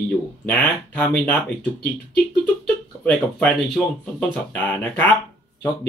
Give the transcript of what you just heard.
อยู่นะถ้าไม่นับไอ้จุกจิกจุกจิกจุกจุกอะไรกับแฟนในช่วงต้นสัปดาห์นะครับโชคดี